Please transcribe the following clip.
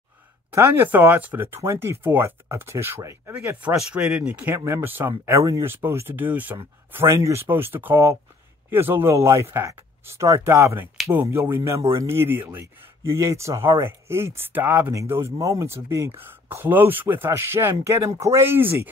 Tanya Thoughts for the 24th of Tishrei. Ever get frustrated and you can't remember some errand you're supposed to do, some friend you're supposed to call? Here's a little life hack. Start davening. Boom, you'll remember immediately. Your Yetzer Hara hates davening. Those moments of being close with Hashem get him crazy.